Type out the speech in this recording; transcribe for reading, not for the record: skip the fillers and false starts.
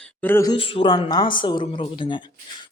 பிறகு சூரா நாஸை ஒரு முறை ஓதுங்க.